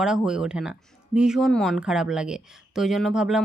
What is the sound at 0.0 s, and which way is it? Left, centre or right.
Speech, centre.